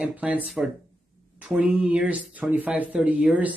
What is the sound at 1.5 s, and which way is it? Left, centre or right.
Speech, right.